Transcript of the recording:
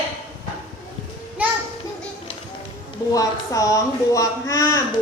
1 บวก2บวก5